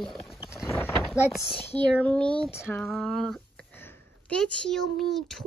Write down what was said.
Let's hear me talk. Let's hear me talk.